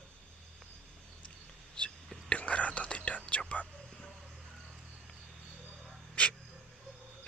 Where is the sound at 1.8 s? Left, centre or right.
Left.